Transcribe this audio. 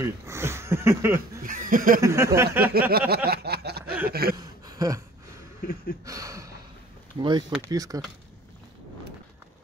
Лайк, подписка.